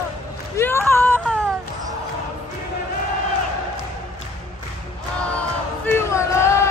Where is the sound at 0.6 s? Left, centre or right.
Centre.